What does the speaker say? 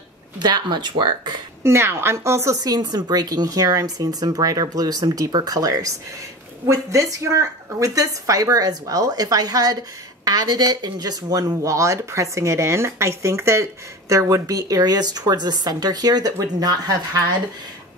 That much work. Now, I'm also seeing some breaking here. I'm seeing some brighter blue, some deeper colors. With this yarn, with this fiber as well, if I had added it in just one wad, pressing it in, I think that there would be areas towards the center here that would not have had